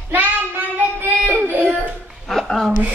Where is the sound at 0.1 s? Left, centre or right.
Right.